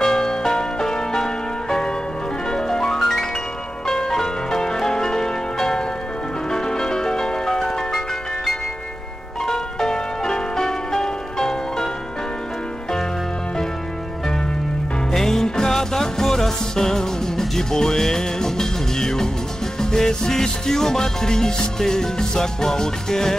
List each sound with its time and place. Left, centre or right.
0.0 s music: centre
9.5 s music: centre
15.1 s music: centre